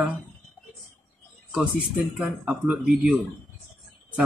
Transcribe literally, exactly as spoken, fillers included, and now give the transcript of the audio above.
Konsistenkan upload video.